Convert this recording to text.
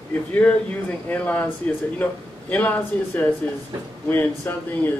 If you're using inline CSS, you know, inline CSS is when something is